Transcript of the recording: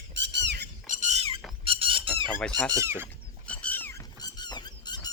ธรรมชาติสุดๆ